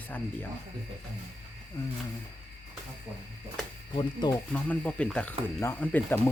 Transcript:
ชั้นเดียว ขึ้นไปชั้น เออ ถ้าฝนตก ฝนตกเนาะ มันบ่เป็นตาขึ้นเนาะ มันเป็นตา